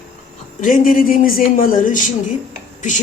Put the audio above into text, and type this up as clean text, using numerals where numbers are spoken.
Rendelediğimiz elmaları şimdi pişireceğiz.